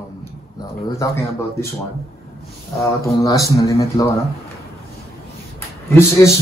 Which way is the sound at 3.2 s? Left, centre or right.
Centre.